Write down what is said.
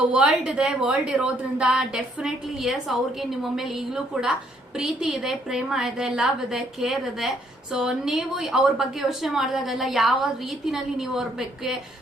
World ಇದೆ. World ಇರೋದ್ರಿಂದ definitely yes, ಅವ್ರಿಗೆ ನಿಮ್ಮ ಮೇಲೆ ಈಗಲೂ ಕೂಡ ಪ್ರೀತಿ ಇದೆ, ಪ್ರೇಮ ಇದೆ, ಲವ್ ಇದೆ, ಕೇರ್ ಇದೆ. ಸೊ ನೀವು ಅವ್ರ ಬಗ್ಗೆ ಯೋಚನೆ ಮಾಡಿದಾಗೆಲ್ಲ ಯಾವ ರೀತಿನಲ್ಲಿ ನೀವು ಅವ್ರ ಬಗ್ಗೆ